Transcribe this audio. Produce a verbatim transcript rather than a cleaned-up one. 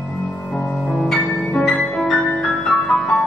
(no speech)